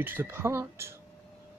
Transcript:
To depart.